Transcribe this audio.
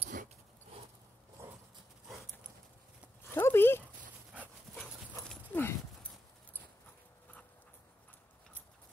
Toby.